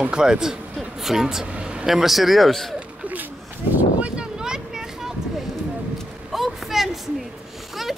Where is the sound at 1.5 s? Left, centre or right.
Right.